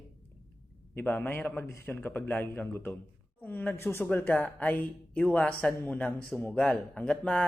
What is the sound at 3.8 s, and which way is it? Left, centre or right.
Speech, left.